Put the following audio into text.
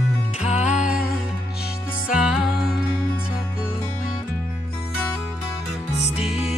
Catch the sounds of the wind. Steal.